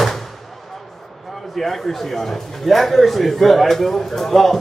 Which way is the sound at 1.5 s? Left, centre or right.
Centre.